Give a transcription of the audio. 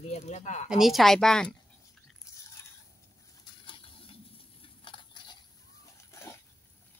อันนี้ชายบ้าน